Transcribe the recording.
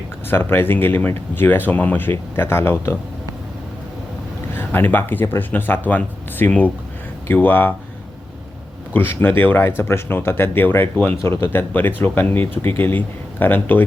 Surprising element जिव्या सोमामशे त्यात आलं होतं. आणि बाकीचे प्रश्न सातवाहन सिमुक किंवा कृष्णदेवरायचा प्रश्न होता, त्यात देवराय टू आन्सर होतं. त्यात बरेच लोकांनी चुकी केली, कारण तो एक.